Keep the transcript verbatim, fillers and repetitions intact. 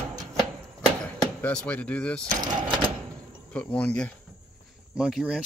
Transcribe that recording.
Okay, best way to do this, put one monkey wrench.